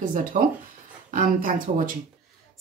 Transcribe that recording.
At home. Thanks for watching.